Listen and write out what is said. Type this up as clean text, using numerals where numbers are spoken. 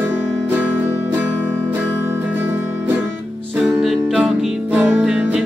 Soon the dog evolved and it